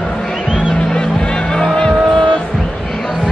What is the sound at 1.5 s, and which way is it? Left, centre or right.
Vehicle, left.